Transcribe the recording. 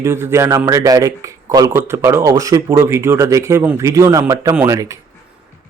ভিডিওতে দেওয়া নাম্বারে ডাইরেক্ট কল করতে পারো, অবশ্যই পুরো ভিডিওটা দেখে এবং ভিডিও নাম্বারটা মনে রেখে।